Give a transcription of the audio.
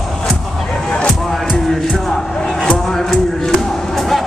Buy me a shot. Buy me a shot.